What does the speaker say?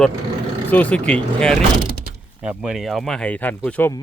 รถ ซูซูกิแครี่ครับเมื่อนี้เอามาให้ท่านผู้ชม